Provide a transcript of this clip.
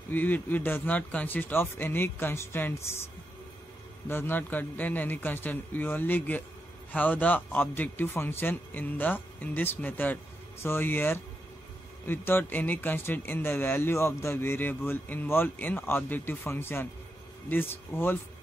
We does not consist of any constraints, does not contain any constraint. We only have the objective function in this method. So here, without any constraint in the value of the variable involved in objective function, this whole